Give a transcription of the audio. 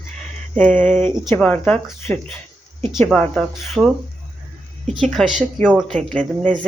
2 bardak süt, 2 bardak su, 2 kaşık yoğurt ekledim. Lezzet.